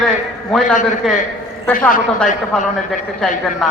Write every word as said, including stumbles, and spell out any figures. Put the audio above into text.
মহিলাদেরকে পেশাগত দায়িত্ব পালনে দেখতে চাইবেন না।